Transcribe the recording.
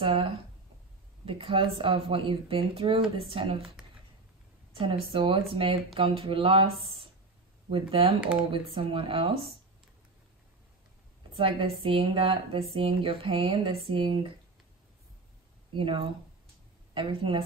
Because of what you've been through, this Ten of Swords may have gone through loss with them or with someone else. It's like they're seeing that, they're seeing your pain, they're seeing, you know, everything that's